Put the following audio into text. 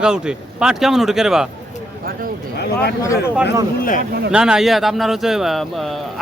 উঠে। পাট কেমন উঠে কে বা? না না, ইয়ে আপনার হচ্ছে।